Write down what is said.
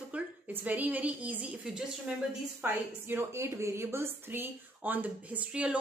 It's very, very easy if you just remember these 5, 8 variables, 3 on the history alone.